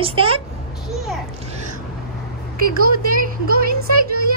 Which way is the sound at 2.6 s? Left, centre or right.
Right.